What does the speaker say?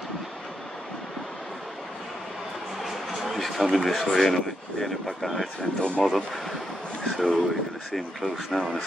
He's coming this way anyway. Viene para acá, este en todo modo. So we're going to see him close now in a